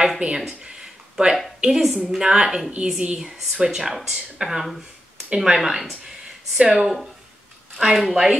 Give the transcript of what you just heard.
Band, but it is not an easy switch out in my mind. So I like